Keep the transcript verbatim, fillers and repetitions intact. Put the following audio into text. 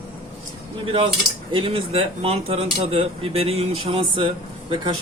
Bunu birazcık elimizle mantarın tadı, biberin yumuşaması ve kaşar.